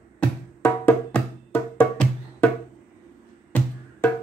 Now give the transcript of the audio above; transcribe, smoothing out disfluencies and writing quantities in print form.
(no speech)